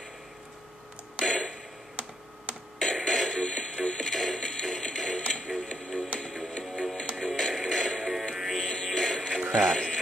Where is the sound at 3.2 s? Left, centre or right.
Left.